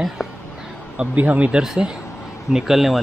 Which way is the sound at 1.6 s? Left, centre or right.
Centre.